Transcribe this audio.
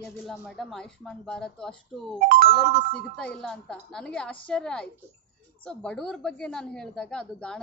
ಆಗೋದಿಲ್ಲ ಮೇಡಮ್, ಆಯುಷ್ಮಾನ್ ಭಾರತ್ ಅಷ್ಟು ಎಲ್ಲರಿಗೂ ಸಿಗ್ತಾ ಇಲ್ಲ ಅಂತ ನನಗೆ ಆಶ್ಚರ್ಯ ಆಯಿತು. ಸೊ ಬಡವ್ರ ಬಗ್ಗೆ ನಾನು ಹೇಳಿದಾಗ ಅದು ಗಾಣ.